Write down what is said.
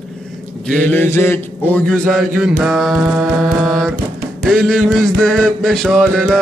Gelecek o güzel günler, elimizde hep meşaleler.